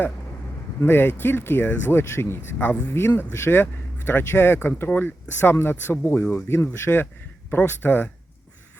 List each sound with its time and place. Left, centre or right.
0.8 s speech: left
3.2 s speech: left
7.5 s speech: left